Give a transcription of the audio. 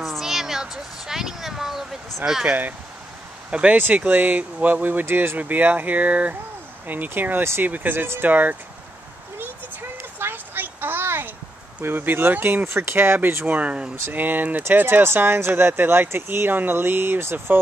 Samuel just shining them all over the sky. Okay. Basically, what we would do is we'd be out here, and you can't really see because it's dark. You need to turn the flashlight on. We would be looking for cabbageworms, and the telltale signs are that they like to eat on the leaves, the